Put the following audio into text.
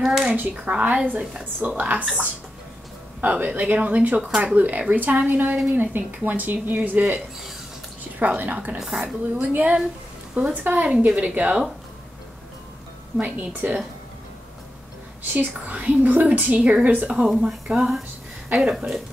Her and she cries, like that's the last of it. Like I don't think she'll cry blue every time, you know what I mean? I think once you use it, she's probably not gonna cry blue again. But let's go ahead and give it a go. Might need to... She's crying blue tears. Oh my gosh. I gotta put it.